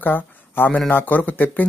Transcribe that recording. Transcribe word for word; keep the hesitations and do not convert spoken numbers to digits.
ఆమెను నా కొరకు తెప్పించ.